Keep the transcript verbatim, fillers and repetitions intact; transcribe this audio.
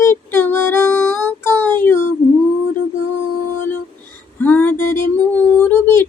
ಬಿಟ್ಟವರ ಕಾಯೋ ಊರುಗೋಲು, ಆದರೆ ಮೂರು.